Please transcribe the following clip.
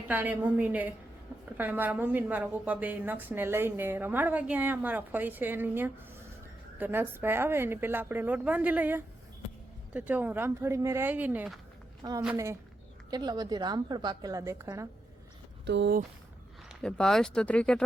અટાણે મમ્મીને, અટાણે મારા મમ્મી ને મારા પપ્પા બે નક્ષને લઈને રમાડવા ગયા. અહીંયા મારા ફઈ છે એની ત્યાં. તો નક્ષભાઈ આવે એની પહેલાં આપણે લોટ બાંધી લઈએ. તો જો હું રામફળી મેરે આવીને આમાં મને કેટલા બધી રામફળ પાકેલા દેખાણા. તો ભાવેશ તો ક્રિકેટ.